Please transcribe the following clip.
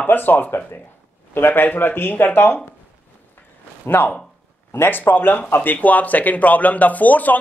पर सॉल्व करते हैं। तो मैं पहले थोड़ा क्लीन करता हूं। Now next problem, अब देखो आप second problem, the force on